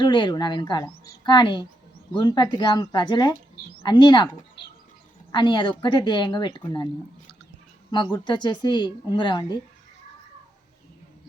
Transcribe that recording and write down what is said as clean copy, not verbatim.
లేరు నా వెనకాల, కానీ గునిపర్తి గ్రామ ప్రజలే అన్నీ నాకు అని అది ఒక్కటే ధ్యేయంగా పెట్టుకున్నాను నేను. మా గుర్తు వచ్చేసి ఉంగరం అండి.